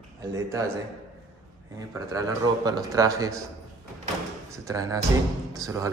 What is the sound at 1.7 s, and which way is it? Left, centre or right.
A man's voice, centre.